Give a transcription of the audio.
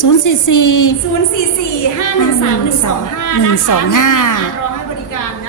044 044 513 125 125 รอให้บริการนะ